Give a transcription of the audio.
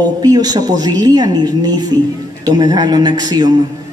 Ο οποίος από δειλίαν ηρνήθη το μεγάλον αξίωμα.